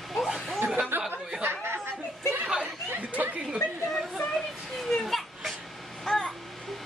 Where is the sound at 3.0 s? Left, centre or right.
Right.